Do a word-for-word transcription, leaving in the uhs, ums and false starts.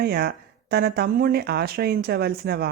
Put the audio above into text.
తన తమ్ముణ్ణి ఆశ్రయించవలసిన.